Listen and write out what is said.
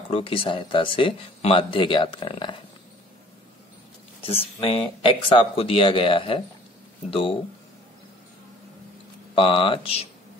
आंकड़ों की सहायता से माध्य ज्ञात करना है, जिसमें x आपको दिया गया है 2, 5,